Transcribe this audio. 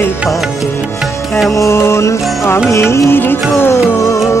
পায় এমন আমির।